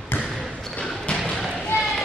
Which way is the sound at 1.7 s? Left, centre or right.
Left.